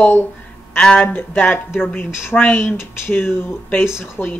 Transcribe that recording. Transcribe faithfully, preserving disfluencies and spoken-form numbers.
And that they're being trained to basically.